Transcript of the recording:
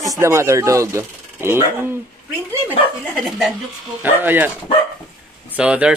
This is the mother dog. Friendly man sila, nagdadok ko. Oh, yeah. So there's